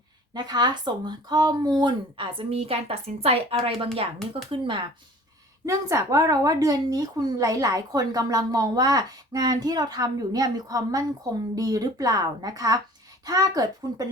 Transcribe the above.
นะคะส่งข้อมูลอาจจะมีการตัดสินใจอะไรบางอย่างนี่ก็ขึ้นมา เนื่องจากว่าเราว่าเดือนนี้คุณหลาย ๆ คนกำลังมองว่างานที่เราทำอยู่เนี่ยมีความมั่นคงดีหรือเปล่านะคะ ถ้าเกิดคุณเป็น